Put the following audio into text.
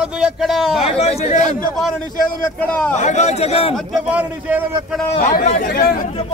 ఎక్కడ? మద్యపాన నిషేధం ఎక్కడ? మద్యపాన నిషేధం ఎక్కడ?